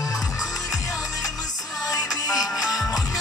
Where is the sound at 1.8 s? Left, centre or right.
Left.